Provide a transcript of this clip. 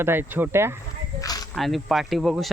आहे छोट्या आणि पाठी बघू.